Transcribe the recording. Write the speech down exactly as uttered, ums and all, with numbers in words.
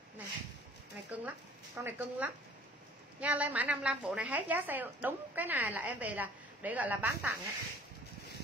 Này, này cưng lắm, con này cưng lắm nha. Lên mã năm mươi lăm, bộ này hết giá sale. Đúng, cái này là em về là để gọi là bán tặng á.